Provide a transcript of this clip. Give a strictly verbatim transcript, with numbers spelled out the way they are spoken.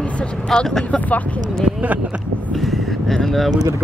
Such an ugly fucking name. And uh, we're gonna go.